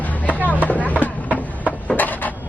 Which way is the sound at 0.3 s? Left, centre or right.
Left.